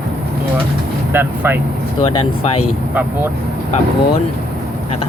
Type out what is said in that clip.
ตัวดันไฟ ตัวดันไฟ ปรับโวลต์ ปรับโวลต์